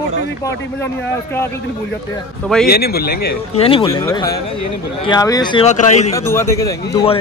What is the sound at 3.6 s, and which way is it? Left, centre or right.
A man's voice, centre.